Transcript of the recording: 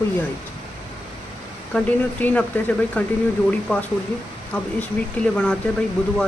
ये आई थी। कंटिन्यू 3 हफ्ते से भाई कंटिन्यू जोड़ी पास हो रही है। अब इस वीक के लिए बनाते हैं भाई बुधवार।